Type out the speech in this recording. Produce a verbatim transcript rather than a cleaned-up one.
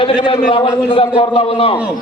వేదిక మీదకి రావాల్సిందిగా కోరుతా ఉన్నాం.